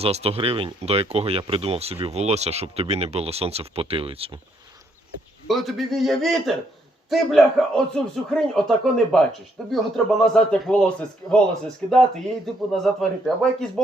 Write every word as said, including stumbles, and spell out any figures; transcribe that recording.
За сто гривень, до якого я придумав собі волосся, щоб тобі не било сонце в потилицю. Коли тобі віє вітер, ти, бляха, оцю всю хрень отако не бачиш. Тобі його треба назад, як волоси, ск- волоси скидати і типу назад варити. Або якісь.